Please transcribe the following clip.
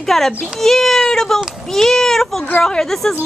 Got a beautiful, beautiful girl here. This is